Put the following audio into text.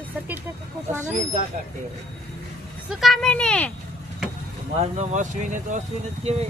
Circuit કાકા. અશ્વિન કાકા કહેવાય. શું કામ એને? મારું નામ અશ્વિન તો અશ્વિન જ કહેવાય.